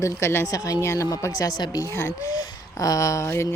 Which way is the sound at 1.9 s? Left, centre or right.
Left.